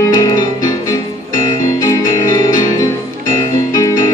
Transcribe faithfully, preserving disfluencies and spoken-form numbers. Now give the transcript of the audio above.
(no speech)